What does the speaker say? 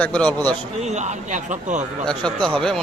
একবারে অল্প দর্শক, এক সপ্তাহ। এক সপ্তাহ হবে।